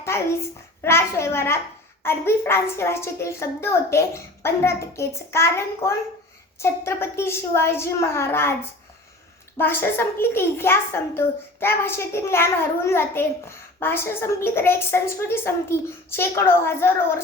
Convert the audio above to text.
28 राजव्यवहारात अरबी, फ्रान्सी भाषेतील शब्द होते 15%च. कारण कोण? छत्रपती शिवाजी महाराज. भाषा संपली की इतिहास संपतो, त्या भाषेतील ज्ञान हरवून जाते. भाषा संपली तर एक संस्कृती संपती. शेकडो हजारो.